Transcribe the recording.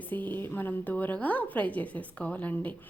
మనం దూరగా ఫ్రై చేసేసుకోవాలండి.